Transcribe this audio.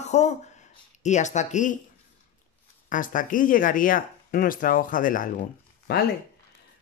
Y hasta aquí llegaría nuestra hoja del álbum, ¿vale?